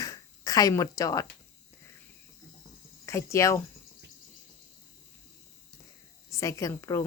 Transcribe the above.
ไข่มดจอด ไข่เจียว ใส่เครื่องปรุง